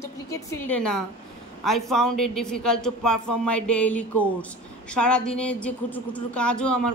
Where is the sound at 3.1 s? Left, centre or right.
Left.